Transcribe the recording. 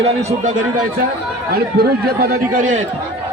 महिलांनी सुद्धा घरी जायचं आणि पुरुष जे पदाधिकारी आहेत.